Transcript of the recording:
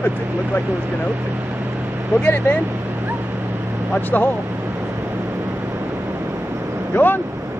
It didn't look like it was going to open. Go get it, Ben. Watch the hole. Go on.